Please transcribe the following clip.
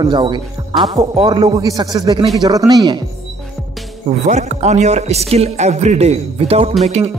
बन जाओगे। आपको और लोगों की सक्सेस देखने की जरूरत नहीं है। Work on your skill every day without making